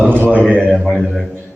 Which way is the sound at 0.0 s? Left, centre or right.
Right.